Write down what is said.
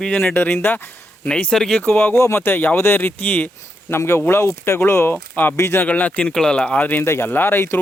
ಬೀಜ ನೆಡೋದ್ರಿಂದ ನೈಸರ್ಗಿಕವಾಗೂ ಮತ್ತು ಯಾವುದೇ ರೀತಿ ನಮಗೆ ಹುಳ ಹುಪ್ಪಟೆಗಳು ಆ ಬೀಜಗಳನ್ನ ತಿನ್ಕೊಳ್ಳಲ್ಲ. ಆದ್ದರಿಂದ ಎಲ್ಲ ರೈತರು.